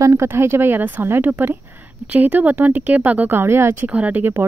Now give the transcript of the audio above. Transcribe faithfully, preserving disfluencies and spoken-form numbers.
ବର୍ତ୍ତମାନ କଥା ହେଇଯିବା ୟାର ସନଲାଇଟ୍ ଉପରେ। ଯେହେତୁ ବର୍ତ୍ତମାନ ଟିକେ ପାଗ କାଉଁଳିଆ ଅଛି, ଖରା ଟିକେ।